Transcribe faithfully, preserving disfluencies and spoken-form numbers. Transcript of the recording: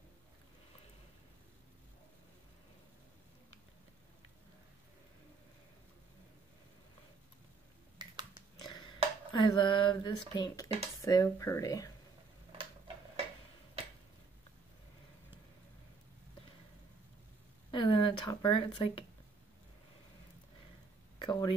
I love this pink. It's so pretty. And then the topper, it's like goldy.